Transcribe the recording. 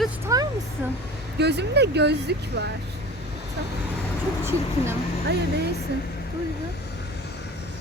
Tutar mısın? Gözümde gözlük var. Çok çirkinim. Hayır, değilsin. Dur bir.